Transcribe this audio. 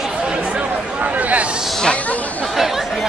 Yes.